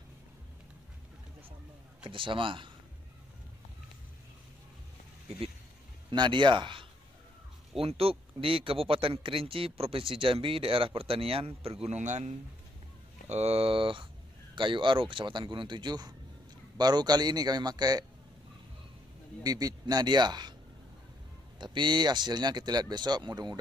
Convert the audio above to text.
Kerjasama bibit Nadia untuk di Kabupaten Kerinci, Provinsi Jambi, daerah pertanian pegunungan Kayu Aro, Kecamatan Gunung Tujuh. Baru kali ini kami pakai bibit Nadia. Tapi hasilnya kita lihat besok, mudah-mudahan.